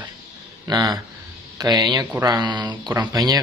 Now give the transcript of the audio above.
Nah, kayaknya kurang banyak.